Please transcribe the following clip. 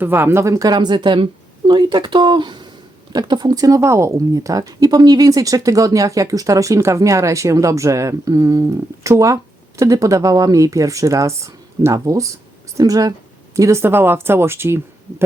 Nowym keramzytem. No i tak to funkcjonowało u mnie, tak? I po mniej więcej 3 tygodniach, jak już ta roślinka w miarę się dobrze czuła, wtedy podawałam jej pierwszy raz nawóz. Z tym, że nie dostawała w całości.